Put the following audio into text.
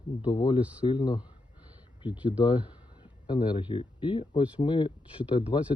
Доволі сильно під'їдає енергію. І ось ми, считай, 20.